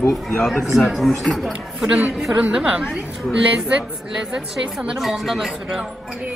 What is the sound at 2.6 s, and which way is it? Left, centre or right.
Speech, right.